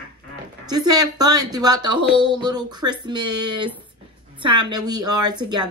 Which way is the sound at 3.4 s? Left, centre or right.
Right.